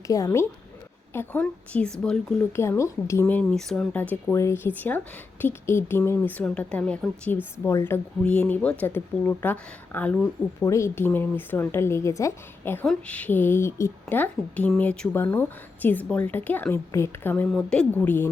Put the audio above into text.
আমি এখন চিজ বলগুলোকে আমি ডিমের মিশ্রণটা যে করে রেখেছিলাম, ঠিক এই ডিমের মিশ্রণটাতে আমি এখন চিজ বলটা ঘুরিয়ে নিব, যাতে পুরোটা আলুর উপরে এই ডিমের মিশ্রণটা লেগে যায়। এখন সেই ইটটা ডিমে চুবানো চিজ বলটাকে আমি ব্রেড ক্রামের মধ্যে ঘুরিয়ে।